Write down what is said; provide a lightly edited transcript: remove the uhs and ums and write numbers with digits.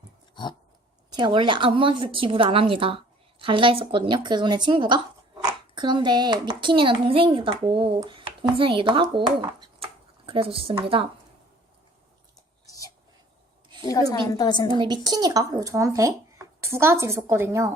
제가 원래 아무한테도 기부를 안 합니다. 달라 했었거든요. 그 전에 친구가. 그런데 미키니는 동생이다고 동생이기도 하고 그래서 좋습니다. 이거 잘 안 떨어진다. 오늘 미키니가 그리고 저한테 두 가지를 줬거든요.